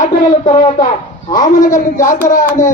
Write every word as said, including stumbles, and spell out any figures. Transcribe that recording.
జాతరల తర్వాత ఆమనగల్లు జాతర అనే.